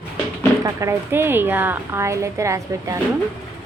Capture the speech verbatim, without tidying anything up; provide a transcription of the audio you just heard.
ఇంకా అక్కడైతే ఇక ఆయిల్ అయితే రాసి పెట్టాను.